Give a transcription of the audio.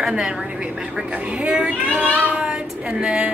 And then we're gonna get Maverick a haircut, and then